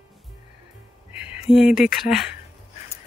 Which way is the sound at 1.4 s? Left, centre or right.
Centre.